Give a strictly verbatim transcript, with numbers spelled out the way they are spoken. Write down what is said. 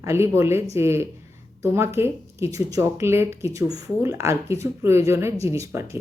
আলী বলে যে তোমাকে কিছু চকলেট, কিছু ফুল আর কিছু প্রয়োজনের জিনিস পাঠিয়ে।